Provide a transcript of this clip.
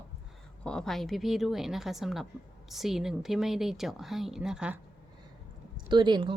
ขออภัยพี่ๆด้วยนะคะสำหรับ 41 ที่ไม่ได้เจาะให้นะคะ ตัวเด่นของ